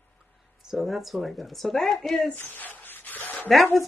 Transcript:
So that's what I got. So that was